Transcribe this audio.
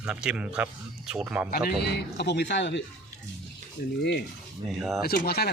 น้ำจิ้มครับ สูตรหม่ำครับผม อันนี้กระพงมีไส้ป่ะพี่ ไม่มี นี่ครับ ไอ้สุกมาไส้